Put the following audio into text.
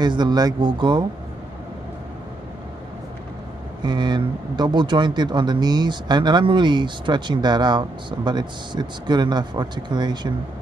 As the leg will go, and double jointed on the knees, and I'm really stretching that out, but it's good enough articulation.